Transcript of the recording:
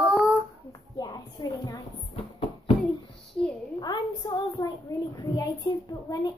Yeah, it's really nice. Really cute. I'm sort of like really creative, but when it